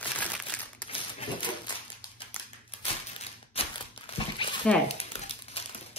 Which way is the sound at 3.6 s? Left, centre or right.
Centre.